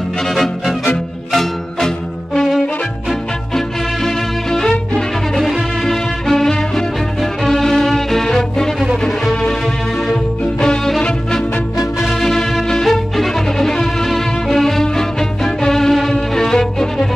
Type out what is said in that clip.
(no speech)